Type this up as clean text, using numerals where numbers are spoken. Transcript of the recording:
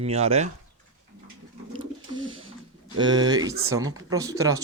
W miarę. I co, no po prostu teraz.